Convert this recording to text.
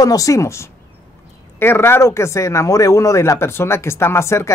Conocimos. Es raro que se enamore uno de la persona que está más cerca.